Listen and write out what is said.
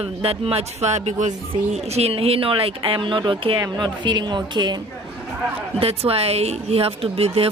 That much far because he know like I am not okay, I am not feeling okay. That's why he have to be there.